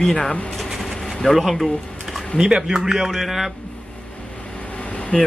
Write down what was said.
น้ำ เดี๋ยวลองดู นี้แบบเรียวๆเลยนะครับ นี่